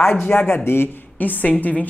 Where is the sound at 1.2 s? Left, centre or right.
Left.